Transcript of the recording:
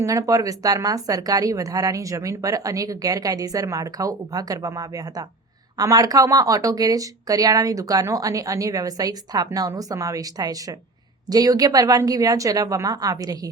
સિંગણપોર વિસ્તારમાં સરકારી વધારાની જમીન પર અનેક ગેરકાયદેસર માળખાઓ ઊભા કરવામાં આવ્યા હતા. આ માળખાઓમાં ઓટો ગેરેજ, કરિયાણાની દુકાનો અને અન્ય વ્યવસાયિક સ્થાપનાઓનો સમાવેશ થાય છે, જે યોગ્ય પરવાનગી વિના ચલાવવામાં આવી રહી.